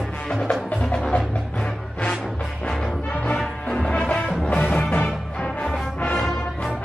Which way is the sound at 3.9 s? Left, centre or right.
Left.